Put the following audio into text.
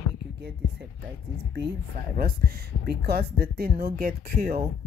Make you get this hepatitis B virus, because the thing no get cure.